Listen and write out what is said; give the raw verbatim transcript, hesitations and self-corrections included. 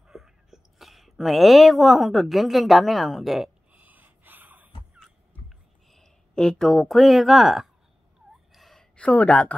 まあ、英語は本当全然ダメなので、えっと、これが、ソーダか。